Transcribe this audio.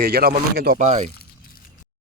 เดี๋ยวเรามาลุ้นกันต่อไป